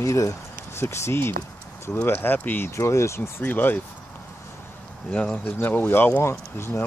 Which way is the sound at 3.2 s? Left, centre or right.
Left.